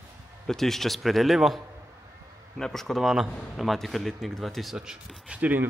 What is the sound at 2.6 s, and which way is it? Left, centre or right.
Speech, centre.